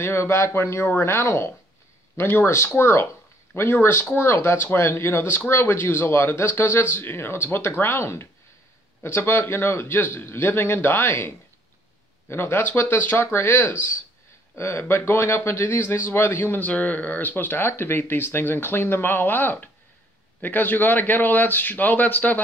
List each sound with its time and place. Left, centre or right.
0.0 s speech: left
14.6 s speech: left
16.6 s a man's voice: left